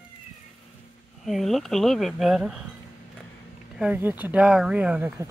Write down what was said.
You look a little bit better. Gotta get your diarrhea under control.